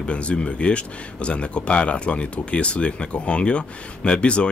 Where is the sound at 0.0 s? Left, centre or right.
Left.